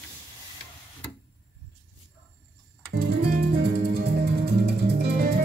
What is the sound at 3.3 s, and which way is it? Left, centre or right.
Music, right.